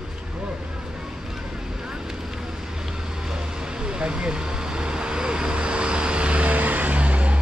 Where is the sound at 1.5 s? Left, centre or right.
Centre.